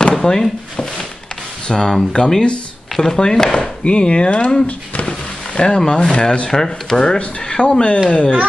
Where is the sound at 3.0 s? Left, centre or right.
Left.